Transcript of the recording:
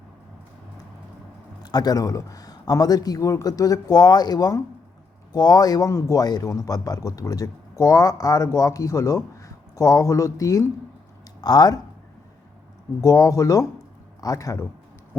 18 হলো। আমাদের কী করতে বলেছে? ক এবং গ এর অনুপাত বার করতে বলেছে। ক আর গ কী হলো? ক হলো 3 আর গ হলো 18।